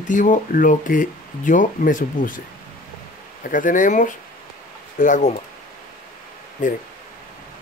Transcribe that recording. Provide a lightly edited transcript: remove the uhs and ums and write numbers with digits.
Lo que yo me supuse. Acá tenemos la goma. Miren.